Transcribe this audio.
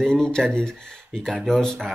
Any charges, you can just